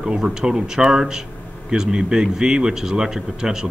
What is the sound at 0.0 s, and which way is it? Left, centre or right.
Speech, centre.